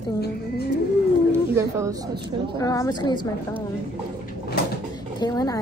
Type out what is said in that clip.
You gonna follow this? Oh, I'm just gonna use my phone. Caitlin, I.